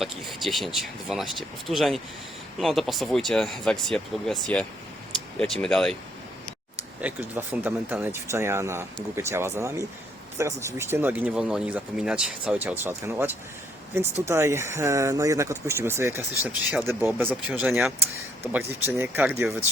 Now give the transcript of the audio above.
Takich 10-12 powtórzeń. No, dopasowujcie wersję, progresję. Lecimy dalej. Jak już dwa fundamentalne ćwiczenia na górę ciała za nami, to teraz oczywiście nogi, nie wolno o nich zapominać, całe ciało trzeba trenować. Więc tutaj no jednak odpuścimy sobie klasyczne przysiady, bo bez obciążenia to bardziej ćwiczenie cardio.